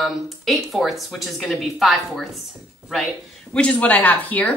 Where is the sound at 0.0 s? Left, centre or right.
Centre.